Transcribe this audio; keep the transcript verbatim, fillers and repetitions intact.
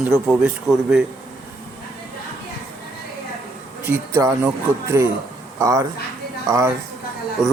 প্রবেশ করবে চিত্রা নক্ষত্রে। আর আর।